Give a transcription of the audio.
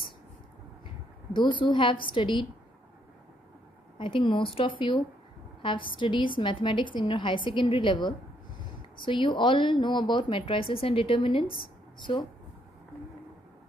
Those who have studied, I think most of you have studied mathematics in your high secondary level. So you all know about matrices and determinants. So